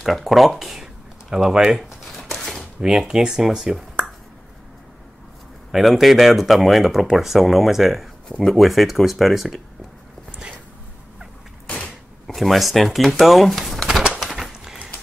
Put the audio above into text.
Croc, ela vai vir aqui em cima assim, ó. Ainda não tenho ideia do tamanho, da proporção não, mas é o efeito que eu espero é isso aqui. O que mais tem aqui então?